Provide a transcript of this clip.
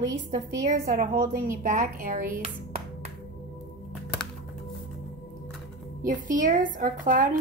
Release the fears that are holding you back, Aries. Your fears are clouding